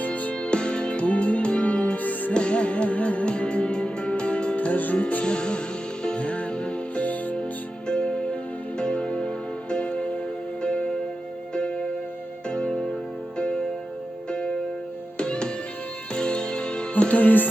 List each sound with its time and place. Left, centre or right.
0.0 s music: left
0.4 s music: left
2.0 s music: left
2.3 s music: left
4.5 s music: left
5.2 s music: left
6.9 s music: left
7.9 s music: left
12.5 s music: left
14.3 s music: left
17.0 s music: left
17.2 s music: left